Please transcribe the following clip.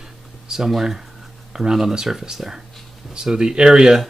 Somewhere around on the surface there. So the area